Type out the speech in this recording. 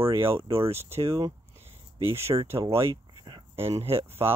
Outdoors 2. Be sure to like and hit follow.